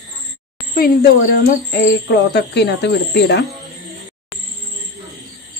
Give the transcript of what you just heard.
അപ്പോൾ ഇനി ഇത് ഓരോന്നും ഈ ക്ലോത്തൊക്കെ ഇതിനകത്ത് വിടുത്തിയിടാം.